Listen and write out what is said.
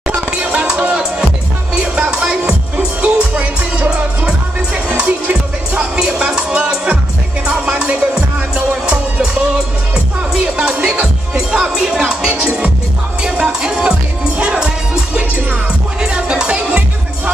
Taught me about thugs, they taught me about life through school friends and drugs. When all this had to teach you, they taught me about slugs. And I'm thinking all my niggas now I know and phones are bugs. They taught me about niggas, they taught me about bitches. They taught me about Escalades and Cadillacs and switches. Pointed out the fake niggas and taught